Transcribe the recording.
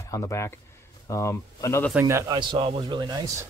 On the back. Another thing that I saw was really nice.